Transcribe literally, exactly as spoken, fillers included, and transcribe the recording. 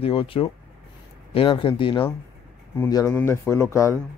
Ocho en Argentina, mundial en donde fue local.